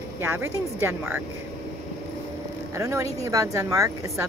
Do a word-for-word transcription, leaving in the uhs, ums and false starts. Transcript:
Yeah, everything's Denmark. I don't know anything about Denmark except